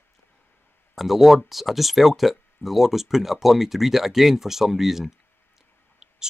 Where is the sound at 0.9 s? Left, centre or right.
Centre.